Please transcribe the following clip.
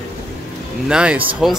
Nice. Whole